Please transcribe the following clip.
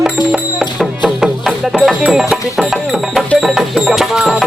தொட்டு கும்பிட்டுட்டு பொட்டெடுத்து அம்மா.